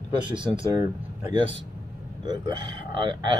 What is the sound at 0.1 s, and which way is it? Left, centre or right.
Speech, right.